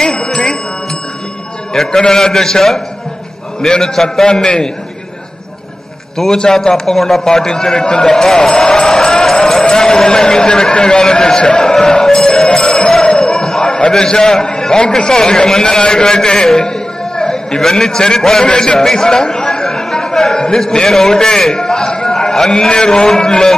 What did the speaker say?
ఎక్కడైనా దిశ నేను చట్టాన్ని తూచా తప్పకుండా పాటించే వ్యక్తిని తప్ప చట్టాన్ని ఉల్లంఘించే వ్యక్తిని కాదు అధ్యక్ష. అధ్యక్ష, కొంతమంది నాయకులైతే ఇవన్నీ చరిత్ర అధ్యక్ష. నేను ఒకటే, అన్ని రోడ్లలో.